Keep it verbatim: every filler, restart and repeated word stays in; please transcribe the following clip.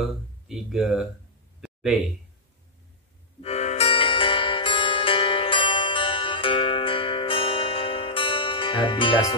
Tiga, play. Nabila.